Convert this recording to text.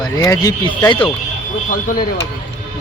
রেয়াজি piece, তাই তো? পুরো থলথলে রেওয়াজি।